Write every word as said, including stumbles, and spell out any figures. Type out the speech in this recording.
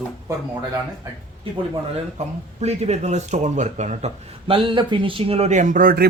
Super മോഡലാണ്, അടിപൊളി മോഡലാണ്. കംപ്ലീറ്റ് വരുന്നത് സ്റ്റോൺ വർക്കാണ് കേട്ടോ. നല്ല ഫിനിഷിങ്ങിൽ ഒരു എംബ്രോയിഡറി.